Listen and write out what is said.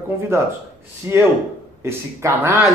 Convidados. Se eu, esse canalha,